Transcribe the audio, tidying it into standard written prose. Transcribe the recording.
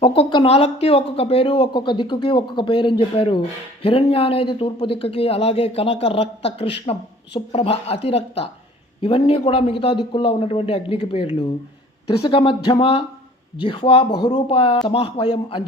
ఒక్కొక్క నాలుగుకి ఒక్కొక్క పేరు, ఒక్కొక్క దిక్కుకి ఒక్కొక్క పేరు అని చెప్పారు. హిరణ్య అనేది తూర్పు దిక్కుకి, అలాగే కనక, రక్త, కృష్ణ, సుప్రభ, అతిరక్త ఇవన్నీ కూడా మిగతా దిక్కుల్లో ఉన్నటువంటి అగ్నికి పేర్లు. త్రిశిఖ మధ్యమ జిహ్వా బహురూప సమాహ్వయం అని.